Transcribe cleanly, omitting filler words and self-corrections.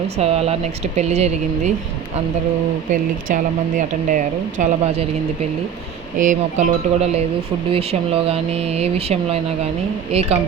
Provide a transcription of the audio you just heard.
So అలా next పెళ్ళి జరిగింది. అందరూ పెళ్ళికి చాలామంది అటెండ్ అయ్యారు. చాలా బాగా జరిగింది పెళ్ళి. ఏ ఒక్క లోటు కూడా లేదు. ఫుడ్ విషయంలో కానీ ఏ విషయంలో అయినా కానీ ఏ.